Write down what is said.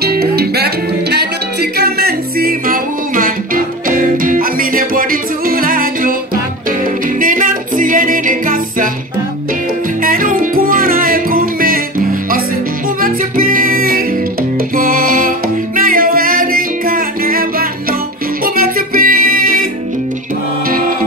But I don't think I meant see my woman. I mean, a body too large, oh. They not see any kasa. And don't wanna come me. I say, over to be. Na your wedding can never know. Over to be.